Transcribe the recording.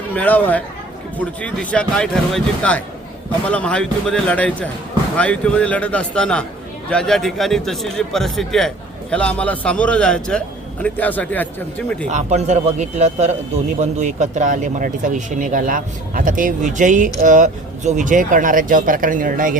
मेळावा आहे की पुढची दिशा काय ठरवायची, काय आम्हाला महायुतीमध्ये लढायचं आहे. महायुतीमध्ये लढत असताना ज्या ज्या ठिकाणी जशी जी परिस्थिती आहे ह्याला आम्हाला सामोरं जायचं आहे आणि त्यासाठी आजची आमची मिटिंग. आपण जर बघितलं तर दोन्ही बंधू एकत्र आले, मराठीचा विषय निघाला. आता ते विजयी जो विजय करणार आहेत, ज्या प्रकारे निर्णय.